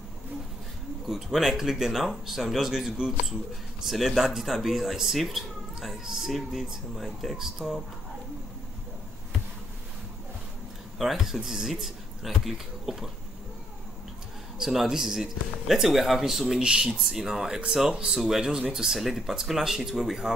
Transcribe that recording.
Good. When I click there now, so I'm just going to go to select that database I saved. I saved it in my desktop. Alright, so this is it, and I click open. So now this is it. Let's say we're having so many sheets in our Excel, so we're just going to select the particular sheet where we have.